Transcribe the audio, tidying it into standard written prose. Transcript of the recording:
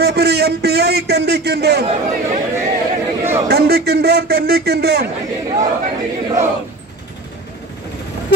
எம்பியை கண்டிக்கின்றோம், கண்டிக்கின்றோம், கண்டிக்கின்றோம்.